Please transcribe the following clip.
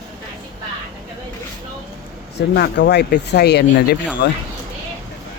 ส่วนมากก็ไว้ไปใส่อันนั้นเด้พี่น้องเอ้ย